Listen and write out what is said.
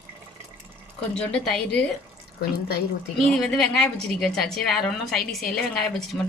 கொஞ்சோண்டு தயிர். கொஞ்சம் தயிர் ஊற்றி. மீதி வந்து வெங்காய பச்சடிக்கு வச்சாச்சு. வேற ஒன்றும் சைட் டிஷ் இல்லை, வெங்காய பச்சடி மட்டும்.